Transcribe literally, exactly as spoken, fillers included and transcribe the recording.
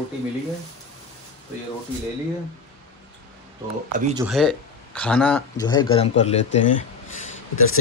रोटी मिली है तो ये रोटी ले ली है। तो अभी जो है खाना जो है गरम कर लेते हैं इधर से।